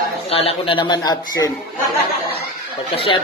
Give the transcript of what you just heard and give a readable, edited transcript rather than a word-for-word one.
Akala ko na naman absent. Pag kasi.